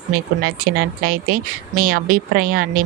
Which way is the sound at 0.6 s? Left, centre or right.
Right.